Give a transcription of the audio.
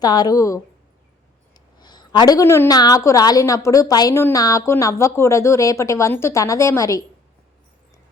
అడుగునున్న ఆకు రాలినప్పుడు పైనున్న ఆకు నవ్వకూడదు, రేపటి వంతు తనదే మరి.